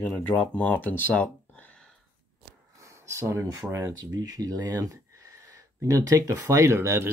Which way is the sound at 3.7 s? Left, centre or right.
Right.